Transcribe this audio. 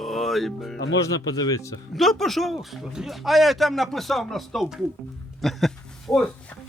Ой, бля. А можна подивитися? Да, пожалуйста. А я там написав на стовпу. Ось.